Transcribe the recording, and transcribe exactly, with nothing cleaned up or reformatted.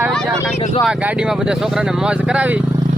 આવી ગયા, કારણ કે જો આ ગાડીમાં બધા છોકરાને મોજ કરાવી.